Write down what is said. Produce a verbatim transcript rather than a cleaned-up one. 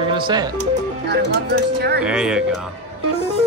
You're gonna say it. Gotta love those cherries. There you go.